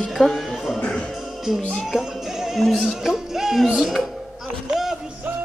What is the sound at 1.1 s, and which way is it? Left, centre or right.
Music, centre.